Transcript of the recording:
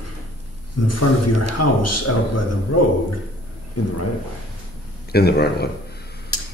In the front of your house out by the road. In the right of way. In the right of way.